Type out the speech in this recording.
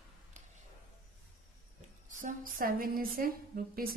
So 7 is a rupees.